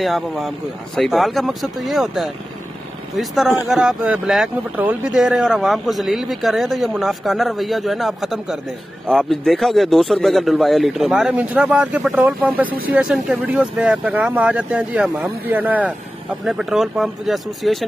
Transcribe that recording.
आप अवाम को। हड़ताल का मकसद तो ये होता है। तो इस तरह अगर आप ब्लैक में पेट्रोल भी दे रहे हैं और आवाम को जलील भी कर रहे हैं तो ये मुनाफिकाना रवैया जो है ना आप खत्म कर दें। आपने देखा गया 200 रुपए का डलवाया लीटर। हमारे मिंचनाबाद के petrol pump association के वीडियोस पे पैगाम आ जाते हैं जी, हम भी है ना अपने petrol pump association.